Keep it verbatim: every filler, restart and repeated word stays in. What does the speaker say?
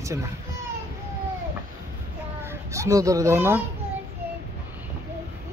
না, সুন্দর ধরে দাও না।